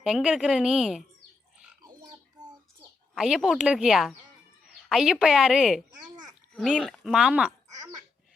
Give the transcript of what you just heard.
எங்க இருக்கிற நீ? ஐயப்பா வீட்டில் இருக்கியா? ஐயப்பா யாரு? நீ மாமா.